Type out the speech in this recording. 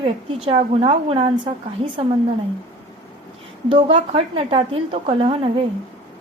व्यक्तीच्या गुणावगुणांचा काही संबंध नाही. दोघा खटनटातील तो कलह नव्हे.